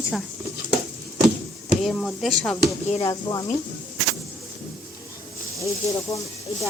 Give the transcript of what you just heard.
এর মধ্যে সব ঢুকিয়ে রাখবো আমি। এই যেরকম এই।